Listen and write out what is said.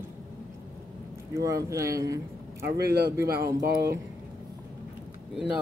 You know what I'm saying? I really love to be my own boss.